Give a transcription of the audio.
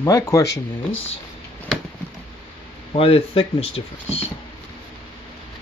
My question is, why the thickness difference?